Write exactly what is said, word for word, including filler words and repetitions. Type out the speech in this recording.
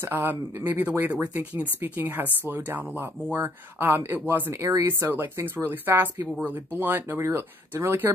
Um, maybe the way that we're thinking and speaking has slowed down a lot more. Um, it was in Aries, so like things were really fast. People were really blunt. Nobody really didn't really care.